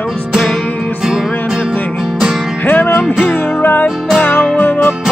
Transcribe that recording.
Those days for anything, and I'm here right now in a